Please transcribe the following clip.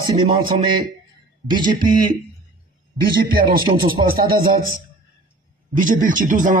སི་མི་མང་ཚང་མས་BJP རང་སྐྱོང་ཚོགས་པ་སྟ་ད་མཛད། BJP སྤྱི་འཐུས་དང་